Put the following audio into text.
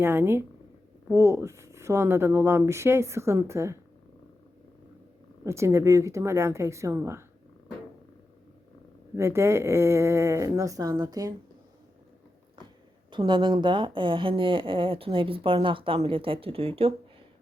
Yani bu sonradan olan bir şey sıkıntı. İçinde büyük ihtimal enfeksiyon var. Ve de nasıl anlatayım? Tuna'nın da hani Tuna'yı biz barınakta ameliyat ettirdik.